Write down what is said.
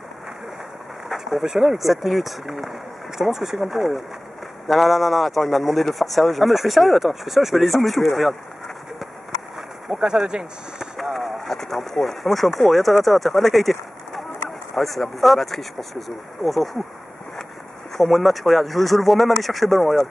C'est professionnel ou quoi? 7 minutes. Je te montre ce que c'est comme pro, regarde. Non, non, non, non, non, attends, il m'a demandé de le faire sérieux. Ah, mais je fais sérieux, attends, je fais sérieux, je fais les zooms et tout, regarde. Mon cassade James. Ah, t'es un pro là. Ah, moi je suis un pro, regarde, regarde, regarde, regarde la qualité. Ah ouais, c'est la bouffe de la batterie, je pense, le zoom. On s'en fout. Je prends moins de matchs, regarde, je le vois même aller chercher le ballon, regarde.